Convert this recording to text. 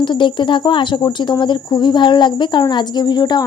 তো দেখতে থাকো, আশা করছি তোমাদের খুবই ভালো লাগবে, কারণ আজকের ভিডিওটা।